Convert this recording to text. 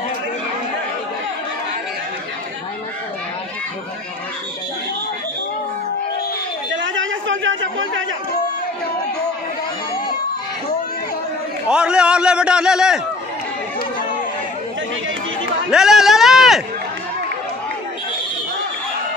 और ले बेटा, ले ले ले ले ले ले।